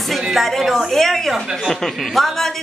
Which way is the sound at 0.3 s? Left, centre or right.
Centre.